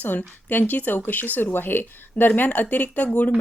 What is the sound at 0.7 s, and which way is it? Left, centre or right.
A woman's voice, left.